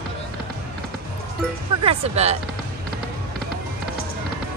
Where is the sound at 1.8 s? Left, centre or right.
Centre.